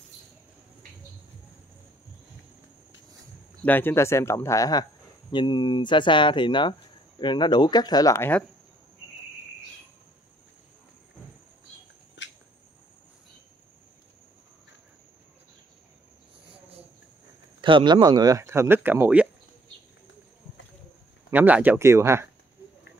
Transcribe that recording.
Đây chúng ta xem tổng thể ha. Nhìn xa xa thì nó đủ các thể loại hết. Thơm lắm mọi người ơi, thơm nức cả mũi á. Ngắm lại chậu kiều ha.